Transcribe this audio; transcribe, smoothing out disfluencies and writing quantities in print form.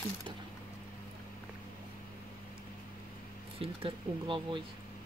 Фильтр. Фильтр угловой.